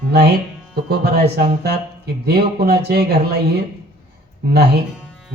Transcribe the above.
नाहीत. तुकोबाराय सांगतात की देव कुणाच्याही घरला येत नाही.